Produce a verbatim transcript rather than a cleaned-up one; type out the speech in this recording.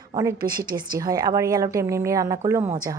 অনেক বেশি টেস্টি হয়। আবার এই আলুটা এমনি এমনি রান্না করলেও মজা হয়।